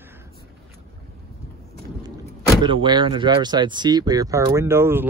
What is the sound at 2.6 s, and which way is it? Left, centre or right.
Speech, centre.